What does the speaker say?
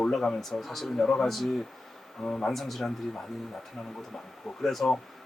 올라가면서 사실은 여러 가지 만성 질환들이 많이 나타나는 것도 많고 그래서.